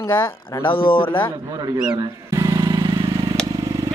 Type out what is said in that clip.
ரெண்டாவது ஓவரில். அடிக்கிறாரு.